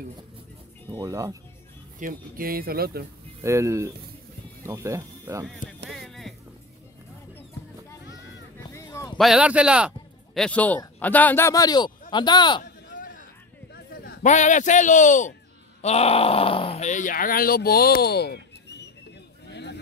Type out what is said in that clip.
Golazo. ¿Quién hizo el otro? El... No sé, espérame. Vaya a dársela. Eso. Anda, anda, Mario. Anda. Vaya, vecelo. Ah, ella, háganlo vos.